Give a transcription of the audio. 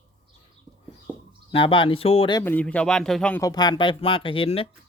หน้าบ้านนี่โชว์เด้ บัดนี้ชาวบ้านชาวช่องเขาผ่านไปมาก็เห็นเด้